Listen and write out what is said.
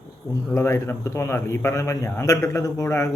ഉള്ളതായിട്ട് നമുക്ക് തോന്നാറില്ല. ഈ പറഞ്ഞ പോലെ ഞാൻ കണ്ടിട്ടുള്ളത് ഇപ്പോൾ ഇവിടെ.